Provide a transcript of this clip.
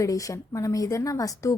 Edition. మనం ఏదైనా వస్తువు.